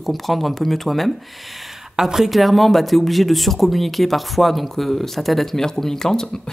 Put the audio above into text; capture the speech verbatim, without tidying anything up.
Comprendre un peu mieux toi-même. Après, clairement, bah, t'es obligé de surcommuniquer parfois, donc euh, ça t'aide à être meilleure communicante.